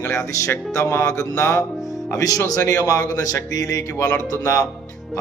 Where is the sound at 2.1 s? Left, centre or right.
Left.